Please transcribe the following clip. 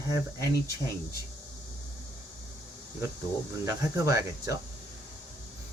Have any change. 이것도 문장 살펴봐야겠죠?